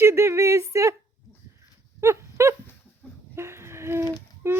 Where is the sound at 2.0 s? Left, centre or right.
Right.